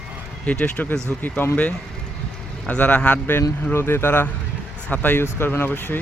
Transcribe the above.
Hit স্ট্রোকের ঝুঁকি কমবে। আর যারা হাঁটবেন রোদে তারা ছাতা ইউজ করবেন অবশ্যই।